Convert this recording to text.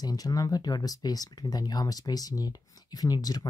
The initial number divided by space between them, how much space you need. If you need 0.